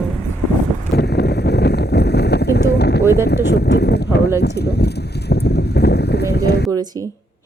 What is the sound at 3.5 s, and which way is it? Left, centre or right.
Speech, left.